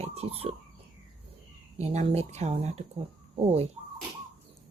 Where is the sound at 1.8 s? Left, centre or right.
Right.